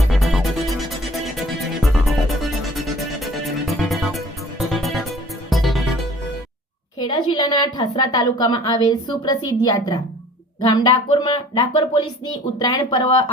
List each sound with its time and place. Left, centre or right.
0.0 s music: centre
7.0 s a woman's voice: centre